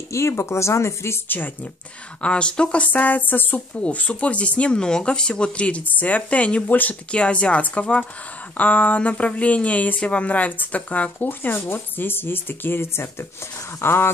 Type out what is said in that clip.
И баклажаны фри с чатни. Что касается супов. Супов здесь немного, всего 3 рецепта. Они больше такие азиатского направления. Если вам нравится такая кухня, вот здесь есть такие рецепты.